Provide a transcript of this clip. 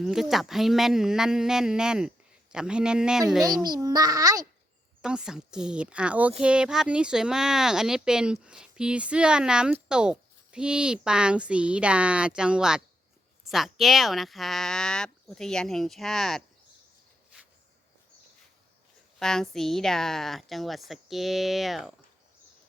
ก็จับให้แม่นนั่นแน่นแน่นจับให้แน่นแน่น มัน เลย ไม่มีไม้ ต้องสังเกต อ่ะโอเค ภาพนี้สวยมาก อันนี้เป็นผีเสื้อน้ำตกที่ปางสีดาจังหวัด สระแก้วนะครับ อุทยานแห่งชาติ ปางสีดา จังหวัดสระแก้ว